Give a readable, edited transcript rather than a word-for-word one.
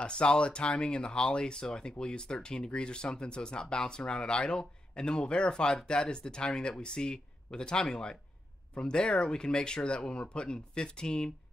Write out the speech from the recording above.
A solid timing in the Holley, so I think we'll use 13 degrees or something so it's not bouncing around at idle. And then we'll verify that that is the timing that we see with a timing light. From there, we can make sure that when we're putting 15,